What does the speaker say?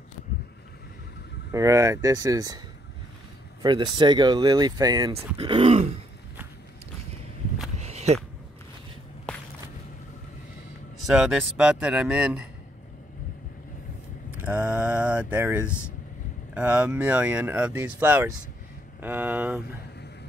All right, this is for the Sego Lily fans. So this spot that I'm in, there is a million of these flowers.